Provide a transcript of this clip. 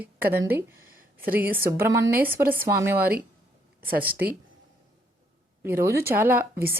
కదండి శ్రీ సుబ్రహ్మణ్యేశ్వర స్వామివారి షష్ఠి. ఈరోజు చాలా.